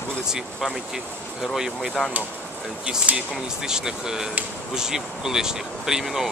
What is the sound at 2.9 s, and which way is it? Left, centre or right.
Speech, right.